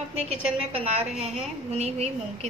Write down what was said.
अपने किचन में बना रहे हैं भुनी हुई मूंग की।